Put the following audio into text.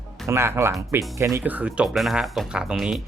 ข้างหน้าข้างหลังปิดแค่นี้ก็คือจบแล้วนะฮะตรงขาตรงนี้